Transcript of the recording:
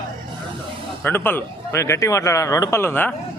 రెండు పళ్ళు. కొంచెం గట్టిగా మాట్లాడాను. రెండు పళ్ళు ఉందా?